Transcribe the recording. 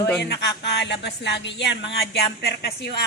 Ayan, nakakalabas lagi yan. Mga jumper kasi yung.